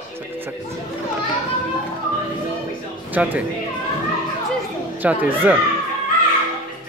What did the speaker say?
Cak, cak. Qati. Qati, zë.